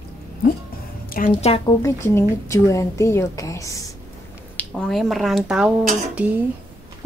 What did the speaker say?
Kancaku ki jenenge Juanti yo, guys. Wonge merantau di.